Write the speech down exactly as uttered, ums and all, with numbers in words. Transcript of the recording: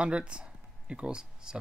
Hundredths equals seven.